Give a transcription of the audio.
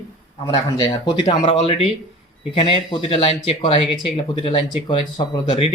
আমরা এখন যাই। আর প্রতিটা আমরা অলরেডি এখানে প্রতিটা লাইন চেক করা হয়ে গেছে, এগুলো প্রতিটা লাইন চেক করা হয়েছে, সবগুলো তো রেডি।